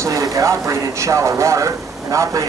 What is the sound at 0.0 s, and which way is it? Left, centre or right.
A man's voice, right.